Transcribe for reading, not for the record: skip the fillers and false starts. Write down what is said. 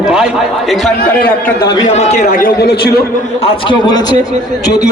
ভাই, এখানকার একটা দাবি আমাকে এর আগেও বলেছিল, আজকেও বলেছে, যদি।